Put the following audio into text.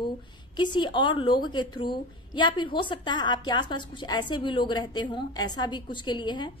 किसी और लोग के थ्रू, या फिर हो सकता है आपके आसपास कुछ ऐसे भी लोग रहते हों, ऐसा भी कुछ के लिए है।